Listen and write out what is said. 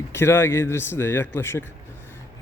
Kira gelirisi de yaklaşık